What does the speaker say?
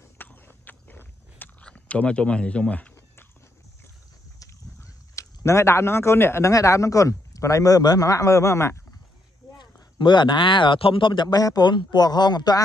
ចូលមកចូលមកនេះចូលមកហ្នឹងហើយដើមហ្នឹងកូននេះហ្នឹងហើយដើមហ្នឹងកូនកូនឯងមើលមើលម៉ាក់មើលមើលម៉ាក់មើលអាណាធំធំចាំបេះបងពណ៌ក្រហមកំត។